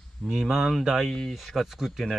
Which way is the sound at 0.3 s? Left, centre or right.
Centre.